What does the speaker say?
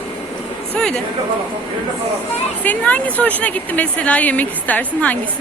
Söyle. Senin hangisi hoşuna gitti mesela, yemek istersin hangisi?